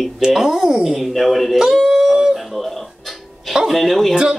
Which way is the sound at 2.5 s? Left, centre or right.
Centre.